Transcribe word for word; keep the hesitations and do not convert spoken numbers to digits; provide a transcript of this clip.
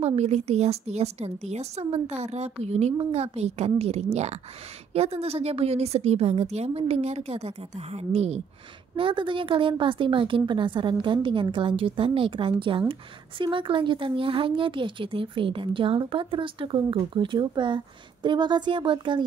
Memilih Tias, Tias, dan Tias sementara Bu Yuni mengabaikan dirinya. Ya tentu saja Bu Yuni sedih banget ya mendengar kata-kata Hani. Nah tentunya kalian pasti makin penasaran kan dengan kelanjutan Naik Ranjang. Simak kelanjutannya hanya di S C T V dan jangan lupa terus dukung Gugu Coba. Terima kasih ya buat kalian.